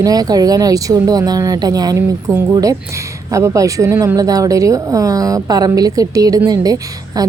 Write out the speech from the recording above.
കഴുകാൻ അഴിച്ചു കൊണ്ട് വന്നതാണ് കേട്ടോ ഞാനും മിക്കും കൂടെ. അപ്പോൾ പശുവിനെ നമ്മളിത് അവിടെ ഒരു പറമ്പിൽ കെട്ടിയിടുന്നുണ്ട്.